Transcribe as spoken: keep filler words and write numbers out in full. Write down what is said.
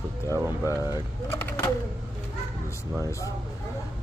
Put that one back. It's nice.